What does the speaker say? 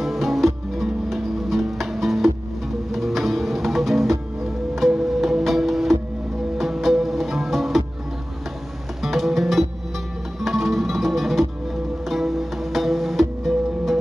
(no speech)